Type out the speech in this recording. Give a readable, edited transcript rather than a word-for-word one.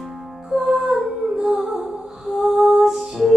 この星。